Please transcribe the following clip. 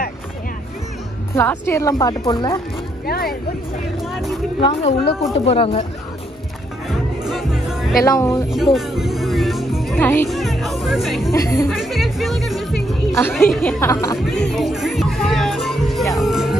Last இயர்லாம் பாட்டு போடல. வாங்க, உள்ள கூட்டு போறாங்க எல்லாம். போ. Hi. Yeah.